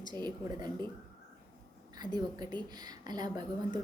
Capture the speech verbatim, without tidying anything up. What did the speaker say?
చేయకూడదండి. అది ఒక్కటి. అలా భగవంతుడు.